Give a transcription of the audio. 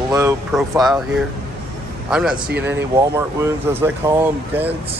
Low profile here. I'm not seeing any Walmart wounds, as I call them, dents.